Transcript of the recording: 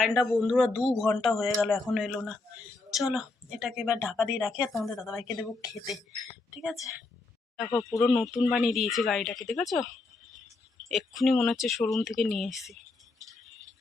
কারেন্টটা বন্ধুরা 2 ঘন্টা হয়ে গেল, এখনও এলো না। চলো এটাকে এবার ঢাকা দিয়ে রাখি, আর তোমাদের দাদাভাইকে দেবো খেতে, ঠিক আছে? দেখো পুরো নতুন বানিয়ে দিয়েছে গাড়িটাকে, দেখেছো? এক্ষুনি মনে হচ্ছে শোরুম থেকে নিয়ে এসেছি।